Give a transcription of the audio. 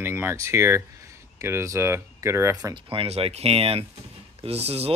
Marks here, get as good a reference point as I can, because this is a